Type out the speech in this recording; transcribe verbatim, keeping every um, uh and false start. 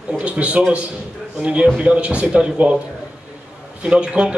Outras pessoas, mas ninguém é obrigado a te aceitar de volta. Afinal de contas,